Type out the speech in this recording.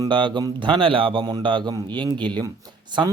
ഉണ്ടാകും, ധനലാഭമുണ്ടാകും. എങ്കിലും.